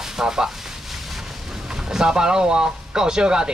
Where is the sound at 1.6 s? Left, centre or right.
Centre.